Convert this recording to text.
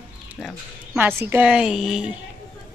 માસી ગઈ.